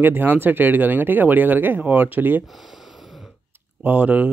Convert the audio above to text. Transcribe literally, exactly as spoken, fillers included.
ध्यान से ट्रेड करेंगे, ठीक है, बढ़िया करके। और चलिए, और।